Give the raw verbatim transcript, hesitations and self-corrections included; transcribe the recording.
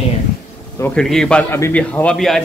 नहीं है। तो खिड़की के पास अभी भी हवा भी आ।